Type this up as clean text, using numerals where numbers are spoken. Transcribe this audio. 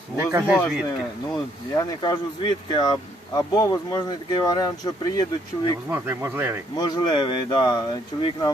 Не кажи звідки. Ну, я не кажу звідки, або возможний такий варіант, що приїдуть чоловік. Невозможно, можливий. Можливий, да. Чоловік нам.